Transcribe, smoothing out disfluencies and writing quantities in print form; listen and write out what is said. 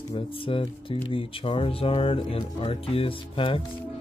Let's do the Charizard and Arceus packs.